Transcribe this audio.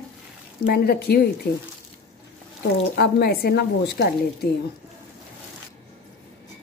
मैंने रखी हुई थी, तो अब मैं इसे ना वॉश कर लेती हूँ।